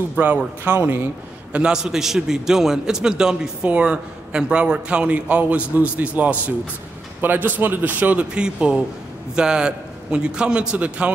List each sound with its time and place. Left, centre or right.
0.1 s speech: centre
0.7 s speech: right
1.5 s a man's voice: centre